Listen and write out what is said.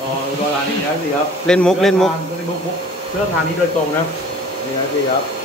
รอร้านนี้นะสิครับ เล่นมุกเล่นมุก เล่นมุกเพื่องานนี้โดยตรงนะ นี่นะสิครับ